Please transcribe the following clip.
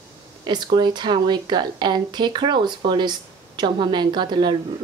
It's great time we got and take clothes for this Jumperman got the